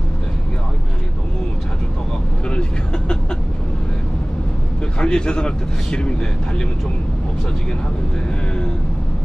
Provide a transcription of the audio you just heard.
네, 이게 불이 너무 자주 떠갖고. 그러니까. 좀 그래요. 그 강제 제성할 때 다 기름인데. 네, 달리면 좀 없어지긴 하는데. 예.